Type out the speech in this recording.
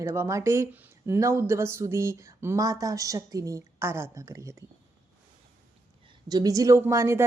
મેળવવા માટે 9 દિવસ સુધી માતા શક્તિની આરાધના કરી હતી. જો બીજી લોકમાન્યતા.